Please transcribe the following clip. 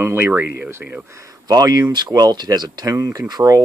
Only radio, so you know, volume, squelch. It has a tone control.